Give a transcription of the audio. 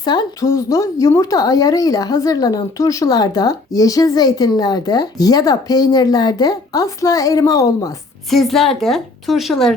Tuzlu yumurta ayarı ile hazırlanan turşularda, yeşil zeytinlerde ya da peynirlerde asla erime olmaz. Sizler de turşuları